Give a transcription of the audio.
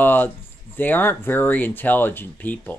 They aren't very intelligent people.